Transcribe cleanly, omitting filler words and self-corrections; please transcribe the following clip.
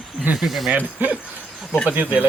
แม่นบ่ปฏิเสธเลย